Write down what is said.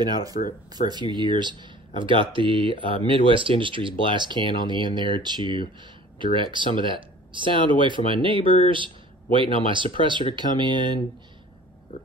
Been out for a few years. I've got the Midwest Industries blast can on the end there to direct some of that sound away from my neighbors, waiting on my suppressor to come in.